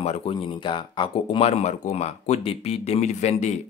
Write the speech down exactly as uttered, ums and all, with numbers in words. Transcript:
Mariko ɲininka, a ko Umaru Mariko ma ko depuis deux mille vingt-deux.